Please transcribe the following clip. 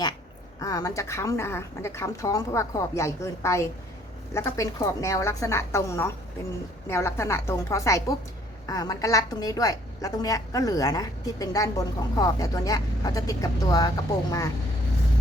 มันจะค้ำนะคะ มันจะค้ำท้องเพราะว่าขอบใหญ่เกินไป แล้วก็เป็นขอบแนวลักษณะตรงเนาะเป็นแนวลักษณะตรงพอใส่ปุ๊บมันก็รัดตรงนี้ด้วย แล้วตรงเนี้ยก็เหลือนะที่เป็นด้านบนของขอบ แต่ตัวเนี้ยเขาจะติดกับตัวกระโปรงมา